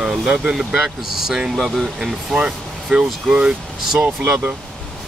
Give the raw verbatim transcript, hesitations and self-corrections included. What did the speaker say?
Uh, leather in the back is the same leather in the front. Feels good, soft leather.